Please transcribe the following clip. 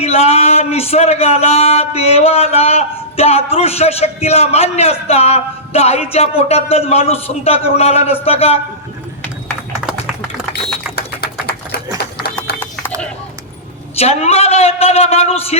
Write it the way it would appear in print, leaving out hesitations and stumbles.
निसर्गाला, देवाला, त्या अदृश्य शक्तीला मान्य असता तर आईच्या पोटातच माणूस सुनता करून आला नसता का? जन्माला येताना माणूस.